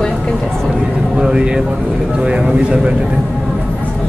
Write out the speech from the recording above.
और ये जो यहाँ भी सर बैठे थे।